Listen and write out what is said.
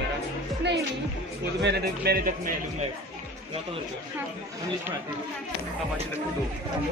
नहीं। वो तो मैंने तक मैं लूँगा। इंग्लिश में आती है। आप आज रख दो।